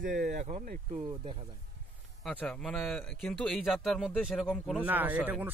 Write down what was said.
যে এখন একটু দেখা যায়। আচ্ছা, মানে কিন্তু এই যাত্রার মধ্যে সেরকম কোনো সমস্যা না, এটা কোনো।